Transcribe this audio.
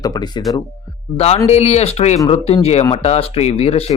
ವ್ಯಕ್ತಪಡಿಸಿದರು. ದಾಂಡೇಲಿಯ ಶ್ರೀ ಮೃತ್ಯುಂಜಯ ಮಠ, ಶ್ರೀ ವೀರಶೈವ.